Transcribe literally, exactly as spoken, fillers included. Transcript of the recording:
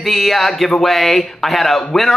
The uh, giveaway. I had a winner.